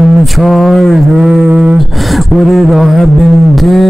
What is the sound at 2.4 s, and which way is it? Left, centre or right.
Music, centre.